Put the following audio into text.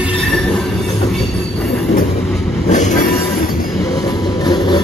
(no speech)